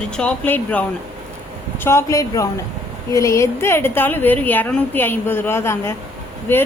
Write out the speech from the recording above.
Chocolate brown, chocolate brown. இதில் எது எடுத்தாலும் வெறும் 250 ரூபா தாங்க. வெறும்.